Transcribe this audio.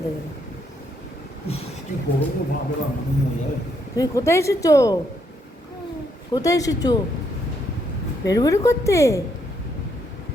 কি গরম, বাপরে বাপ, মরে যাবে। তুমি কোথায় এসেছো? কোথায় এসেছো? বেরু বেরু করতে?